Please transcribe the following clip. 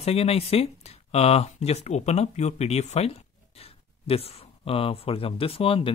Again I say, just open up your PDF file. This, for example, this one, then.